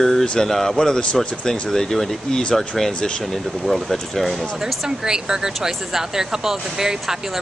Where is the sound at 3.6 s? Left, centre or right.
Centre.